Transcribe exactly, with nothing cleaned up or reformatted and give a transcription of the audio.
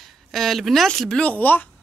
آه البنات، ال bleu roi.